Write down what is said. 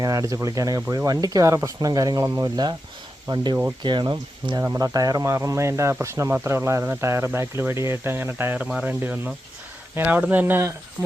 അങ്ങനെ അടിച്ച് പൊളിക്കാനൊക്കെ പോയി. വണ്ടിക്ക് വേറെ പ്രശ്നം കാര്യങ്ങളൊന്നുമില്ല, വണ്ടി ഓക്കെയാണ്. ഞാൻ നമ്മുടെ ടയർ മാറുന്നതിന്റെ പ്രശ്നം മാത്രമേ ഉള്ളായിരുന്നു. ടയർ ബാക്കിൽ വടിയായിട്ട് അങ്ങനെ ടയർ മാറേണ്ടി വന്നു. അങ്ങനെ അവിടെ നിന്ന് തന്നെ.